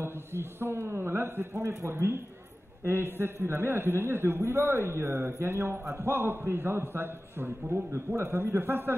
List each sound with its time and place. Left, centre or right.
0.0 s a man's voice: right